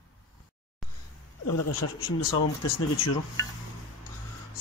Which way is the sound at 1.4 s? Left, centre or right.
Left.